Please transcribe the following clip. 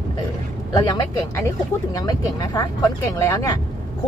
เรายังไม่เก่ง อันนี้ครูพูดถึงยังไม่เก่งนะคะ คนเก่งแล้วเนี่ยครู